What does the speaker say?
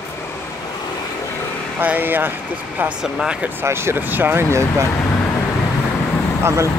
I just passed some markets I should have shown you, but I'm